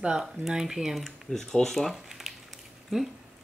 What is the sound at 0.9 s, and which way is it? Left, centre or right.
Speech, centre.